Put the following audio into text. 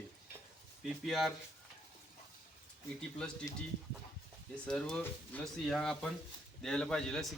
PPR, ET plus TT हे सर्व लसी ह्या आपण द्यायला पाहिजे. लसी.